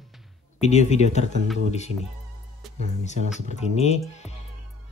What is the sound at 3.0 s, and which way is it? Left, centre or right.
Speech, centre.